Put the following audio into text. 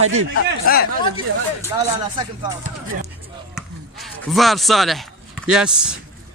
دي. لا لا لا، ساكن. فار صالح، yes.